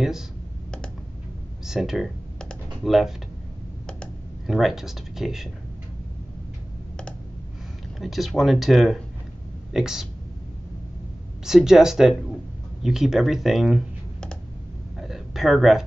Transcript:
Center, left, and right justification. I just wanted to suggest that you keep everything paragraph.